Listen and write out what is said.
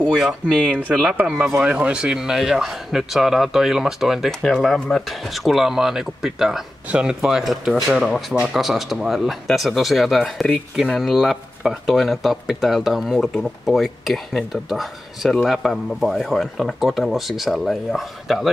Ja niin se läpän mä vaihoin sinne ja nyt saadaan toi ilmastointi ja lämmöt skulaamaan niinku pitää. Se on nyt vaihdettu ja seuraavaksi vaan kasasta vaille. Tässä tosiaan tää rikkinen läppä, toinen tappi täältä on murtunut poikki, niin sen läpän mä vaihoin tonne kotelon sisälle ja täältä.